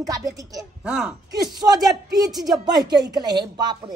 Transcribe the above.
का बेटी के। हाँ। कि सोझे पीच जे बह के निकले है, बाप रे।